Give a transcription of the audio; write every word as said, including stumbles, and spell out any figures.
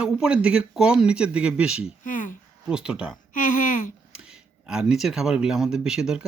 উপরের দিকে কম, নিচের দিকে বেশি। হ্যাঁ। প্রস্থটা। হ্যাঁ হ্যাঁ। আর নিচের খাবারগুলো আমাদের বেশি দরকার।